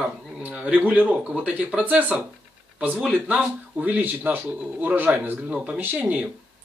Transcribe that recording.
Регулировка вот этих процессов позволит нам увеличить нашу урожайность в грибном помещении.